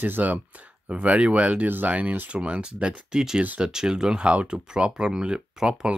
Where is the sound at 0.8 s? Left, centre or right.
Right.